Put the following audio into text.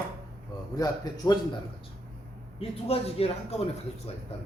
우리한테 주어진다는 거죠. 이 두 가지 기회를 한꺼번에 가질 수가 있다는.